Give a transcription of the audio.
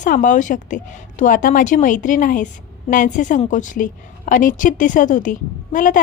सांभाळू शकते. तू आता माझी मैत्रीण आहेस. नॅन्सी संकोचली. अनिश्चित दिसत होती. मला.